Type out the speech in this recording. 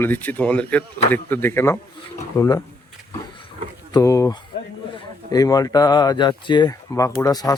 বলে দিচ্ছি তোমাদেরকে, তো দেখে নাও তোমরা। তো এই মালটা যাচ্ছে বাঁকুড়া।